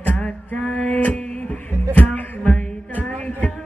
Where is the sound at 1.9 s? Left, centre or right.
Left.